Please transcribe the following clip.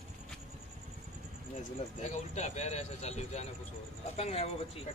देखो उल्टा पैर ऐसे चालू जाना कुछ और। पतंग है वो बच्ची।